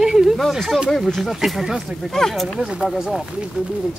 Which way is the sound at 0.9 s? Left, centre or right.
Centre.